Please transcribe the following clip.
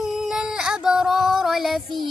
الأبرار لفي.